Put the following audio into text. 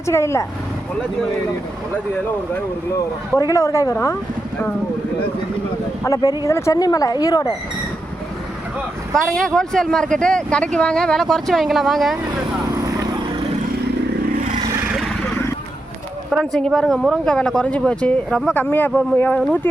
காய் இல்லை. பொள்ளாச்சி காயில் ஒரு காய் 1 கிலோ வரும். 1 கிலோ ஒரு காய் வரும். அல்ல பெரிய இதில் சென்னிமலை, ஈரோடு. பாருங்கள், ஹோல்சேல் மார்க்கெட்டு. கடைக்கு வாங்க, விலை குறைச்சி வாங்கிக்கலாம் வாங்க. ஃப்ரெண்ட்ஸ், இங்கே பாருங்கள், முருங்கை விலை குறைஞ்சி போச்சு. ரொம்ப கம்மியாக இப்போ. 100.